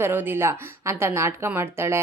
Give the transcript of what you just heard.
ಬರೋದಿಲ್ಲ ಅಂತ ನಾಟಕ ಮಾಡ್ತಾಳೆ.